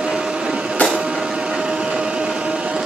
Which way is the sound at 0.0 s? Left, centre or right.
Centre.